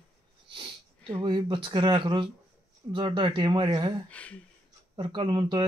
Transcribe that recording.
तो वही बच कर रहा करो, जाडा टेम आ रहा है। और कल मन तो।